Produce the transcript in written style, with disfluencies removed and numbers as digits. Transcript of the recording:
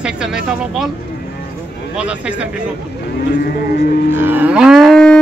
80'den hisoblab ol. Bozor 85 bo'lib turibdi.